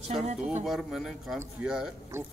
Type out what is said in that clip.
Sir, दो बार मैंने काम किया है वो।